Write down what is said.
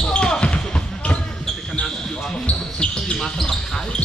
So gefühlt, ich hatte keine Antibiotika, mir war es einfach kalt.